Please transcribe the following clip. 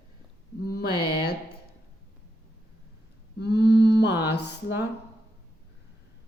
Мед, масло.